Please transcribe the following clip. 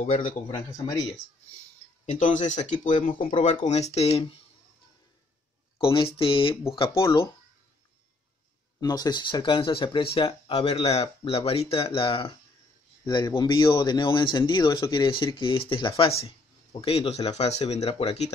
Verde con franjas amarillas. Entonces aquí podemos comprobar con este buscapolo. No sé si se alcanza, se aprecia a ver la varita, el bombillo de neón encendido. Eso quiere decir que esta es la fase. Ok, entonces la fase vendrá por aquí.